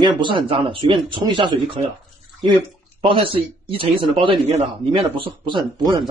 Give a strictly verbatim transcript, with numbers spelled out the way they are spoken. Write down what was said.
面不是很脏的，随便冲一下水就可以了。因为包菜是一层一层的包在里面的哈，里面的不是不是很不会很脏。